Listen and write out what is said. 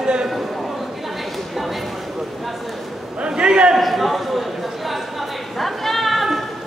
Gegen!